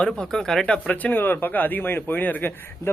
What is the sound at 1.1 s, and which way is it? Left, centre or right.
A man's voice, left.